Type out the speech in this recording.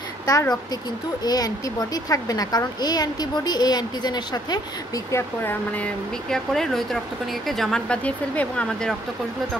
তার রক্তে কিন্তু এ অ্যান্টিবডি থাকবে না, কারণ এই অ্যান্টিবডি এই অ্যান্টিজেনের সাথে বিক্রিয়া করে লোহিত রক্তকণিকাকে জমাট বাঁধিয়ে ফেলবে এবং আমাদের রক্তকোষগুলো।